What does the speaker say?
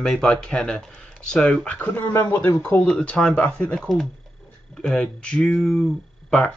Made by Kenner. So I couldn't remember what they were called at the time, but I think they're called Dewback.